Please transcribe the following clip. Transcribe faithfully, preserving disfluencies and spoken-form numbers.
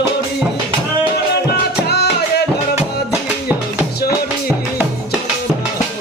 না চায় ঘর বাঁধিও কিশোরী, চলো না।